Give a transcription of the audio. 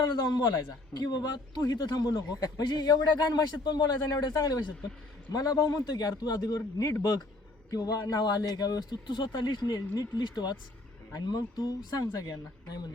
जाऊन बोलायचा की बाबा तू इथं थांबू नको. म्हणजे एवढ्या घाण भाषेत पण बोलायचा आणि एवढ्या चांगल्या भाषेत पण. मला भाऊ म्हणतो की यार, तू अगोदर नीट बघ की बाबा नाव आले का व्यवस्थित, तू स्वतः लिस्ट नीट लिस्ट वाच आणि मग तू सांग सगळ्यांना. नाही म्हणजे.